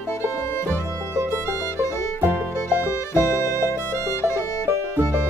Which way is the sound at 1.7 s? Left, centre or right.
Left.